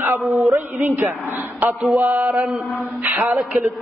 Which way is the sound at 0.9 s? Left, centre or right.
Right.